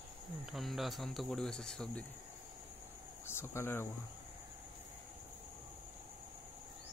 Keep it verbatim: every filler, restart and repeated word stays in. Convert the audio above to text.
ঠান্ডা শান্ত পরিবেশ আছে সব দিকে। সকালের আবহাওয়া।